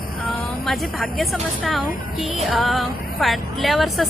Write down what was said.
म्हाजें भाग्य समजता हांव की फाटल्या वर्सा.